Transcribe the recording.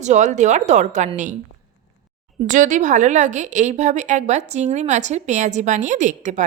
জল দেওয়ার দরকার নেই। যদি ভালো লাগে এইভাবে একবার চিংড়ি মাছের পেঁয়াজি বানিয়ে দেখতে পারেন।